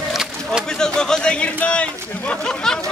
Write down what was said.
Ο πίσω τροχός δεν γυρνάει.